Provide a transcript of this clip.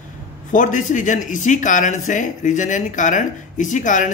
For this reason, इसी कारण से, रीजन यानी कारण, इसी कारण।